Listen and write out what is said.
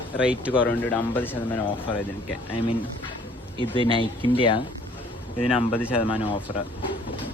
Rate കുറവുണ്ട് ഇവിടെ. 50% offer ഇതിനൊക്കെ. I mean, ഇത് നൈക്കിന്റെയാണ്. ഇതിന് 50% ഓഫർ.